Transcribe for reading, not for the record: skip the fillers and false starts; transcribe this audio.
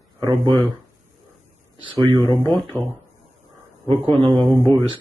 Робив свою роботу, виконував обов'язки.